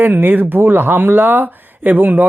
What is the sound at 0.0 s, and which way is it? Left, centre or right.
Speech, right.